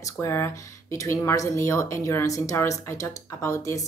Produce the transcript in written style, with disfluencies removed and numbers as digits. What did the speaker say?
square between Mars in Leo and Uranus in Taurus. I talked about this.